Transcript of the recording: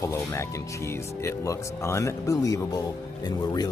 Buffalo mac and cheese. It looks unbelievable, and we're really